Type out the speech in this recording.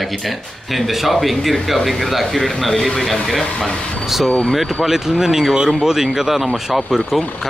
ஆக்கிட்டேன். இந்த ஷாப் எங்கே இருக்குது அப்படிங்கிறத அக்யூரேட்டாக நான் வெளியே போய் காமிக்கிறேன், வாங்க. ஸோ மேட்டுப்பாளையத்துலேருந்து நீங்கள் வரும்போது இங்கே தான் நம்ம ஷாப் இருக்கும்.